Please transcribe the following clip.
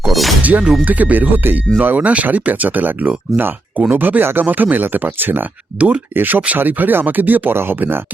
করো। জিয়ান রুম থেকে বের হতেই নয়না শাড়ি পেঁচাতে লাগলো। না, কোনোভাবে আগামাথা মেলাতে পারছে না। দূর, এসব শাড়ি ফাড়ি আমাকে দিয়ে পরা হবে না।